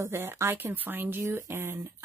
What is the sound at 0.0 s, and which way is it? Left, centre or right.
Speech, right.